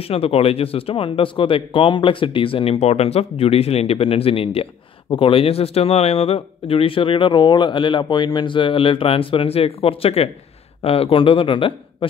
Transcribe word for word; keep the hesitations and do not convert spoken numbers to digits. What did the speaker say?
Of the collegium system underscore the complexities and importance of judicial independence in India. അപ്പോൾ collegium system എന്ന് പറയുന്നത് ജുഡീഷ്യറിയുടെ role അല്ലെങ്കിൽ appointments അല്ലെങ്കിൽ transparency ഒക്കെ കുറച്ചൊക്കെ കൊണ്ടുവന്നിട്ടുണ്ട്. പക്ഷേ.